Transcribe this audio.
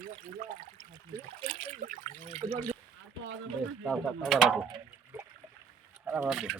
বেশ, তাজা আছে। তাজা।